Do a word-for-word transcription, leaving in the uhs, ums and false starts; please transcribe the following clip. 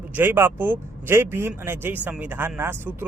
જય બાપુ, જય ભીમ અને જય સંવિધાનના સૂત્રો.